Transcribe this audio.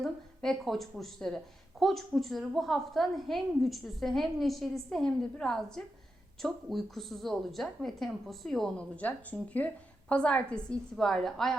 Ve Koç burçları. Koç burçları bu haftanın hem güçlüsü hem neşelisi hem de birazcık çok uykusuzu olacak ve temposu yoğun olacak. Çünkü pazartesi itibariyle Ay